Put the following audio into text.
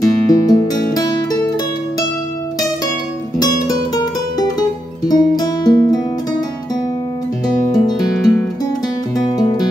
(no speech)